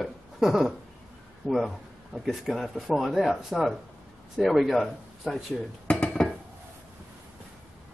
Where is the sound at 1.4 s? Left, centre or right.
Centre.